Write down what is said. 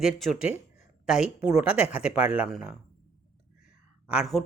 চোটে তাই পুরোটা দেখাতে পারলাম না। আর।